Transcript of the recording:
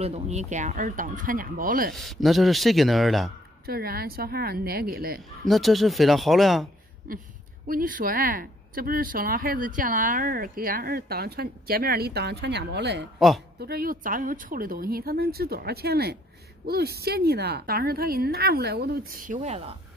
的东西给俺儿当传家宝嘞。那这是谁给恁儿的？这是俺小孩儿奶给的。那这是非常好了呀。嗯，我跟你说哎，这不是生了孩子见了俺儿，给俺儿当见面礼当传家宝嘞。哦。都这又脏又臭的东西，它能值多少钱嘞？我都嫌弃他，当时他一拿出来，我都气坏了。